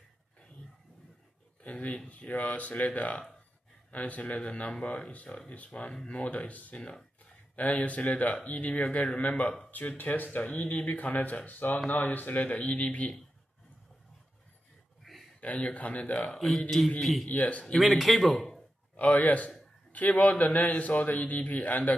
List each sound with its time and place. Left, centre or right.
1.6 s speech: left
4.7 s a man's voice: left
5.5 s speech: left
8.8 s a man's voice: left
9.7 s a man's voice: left
15.1 s a sound: centre
15.4 s speech: left
16.3 s speech: centre
17.0 s speech: centre
17.3 s speech: left
17.7 s speech: centre
18.9 s a man's voice: left